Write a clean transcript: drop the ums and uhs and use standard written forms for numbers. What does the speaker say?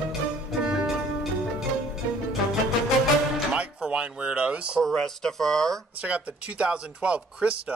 Mike for Wine Weirdos. Christopher. Let's check out the 2012 Crysta